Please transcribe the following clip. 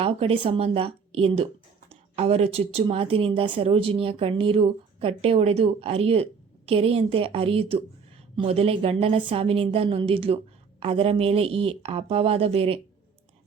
ಯಾವ ಕಡೆ ಸಂಬಂಧ ಎಂದು. ಅವರ ಚುಚ್ಚು ಮಾತಿನಿಂದ ಸರೋಜಿನಿಯ ಕಣ್ಣೀರು ಕಟ್ಟೆ ಒಡೆದು ಕೆರೆಯಂತೆ ಹರಿಯಿತು. ಮೊದಲೇ ಗಂಡನ ಸಾವಿನಿಂದ ನೊಂದಿದ್ಲು. ಅದರ ಮೇಲೆ ಈ ಅಪವಾದ ಬೇರೆ.